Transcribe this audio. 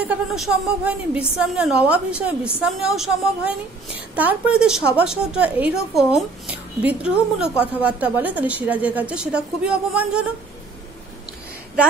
কাটানো সম্ভব হয়নি, বিশ্রাম নেওয়া, নবাব হিসাবে বিশ্রাম নেওয়াও সম্ভব হয়নি। তারপরে যদি সভাসদরা এইরকম বিদ্রোহমূলক কথাবার্তা বলে, তাহলে সিরাজের কাছে সেটা খুবই অপমানজনক।